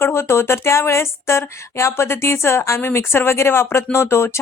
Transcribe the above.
होतो, तर त्यावेळेस तर या पद्धतीचं आम्ही मिक्सर वगैरे वापरत नव्हतो.